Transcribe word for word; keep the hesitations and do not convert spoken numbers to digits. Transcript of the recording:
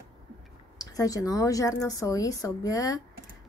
Słuchajcie, no ziarna soi sobie.